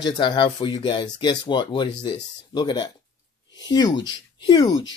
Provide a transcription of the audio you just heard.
I have for you guys. Guess what? What is this? Look at that. Huge, huge.